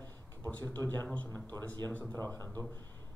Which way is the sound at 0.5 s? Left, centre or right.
Left.